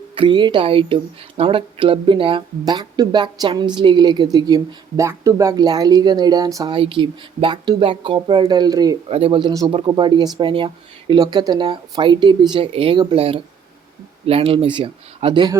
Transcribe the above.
Create ആയിട്ടും നമ്മുടെ ക്ലബിനെ back to back champions ലീഗിലേക്ക് എത്തിക്കുകയും back to back La Liga നേടാൻ സഹായിക്കുകയും back to back Copa del Rey, അതേപോലെ തന്നെ സൂപ്പർ കോപ്പ ഡി എസ്പാനിയ ഇതിലൊക്കെ തന്നെ ഫൈറ്റ് ചെയ്യിപ്പിച്ച ഏക പ്ലെയർ ലയണൽ മെസ്സിയാണ്. അദ്ദേഹം.